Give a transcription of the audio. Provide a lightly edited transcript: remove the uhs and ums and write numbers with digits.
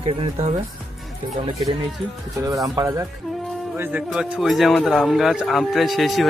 কেটে নিতে হবে। তো আমরা কেটে নিয়েছি। তো চলো এবার আম পাড়া যাক। ওই দেখতে পাচ্ছ ওই যে আমাদের আম গাছ, আম প্রায় শেষই।